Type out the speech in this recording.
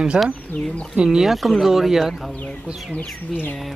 तो ये ਇੰਨੀਆਂ कमज़ोर यार। रखा हुआ है, कुछ मिक्स भी हैं।